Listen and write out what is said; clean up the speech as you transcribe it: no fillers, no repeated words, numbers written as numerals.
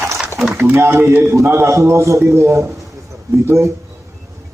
पण तुम्ही आम्ही एक गुन्हा दाखल व्हासाठी भैया भीतोय.